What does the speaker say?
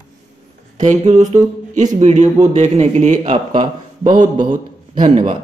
Thank you दोस्तों, इस video को देखने के लिए आपका बहुत बहुत धन्यवाद।